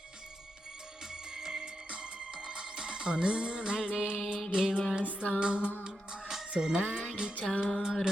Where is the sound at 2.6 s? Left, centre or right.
Right.